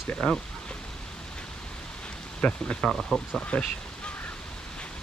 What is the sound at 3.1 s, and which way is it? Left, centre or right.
Speech, centre.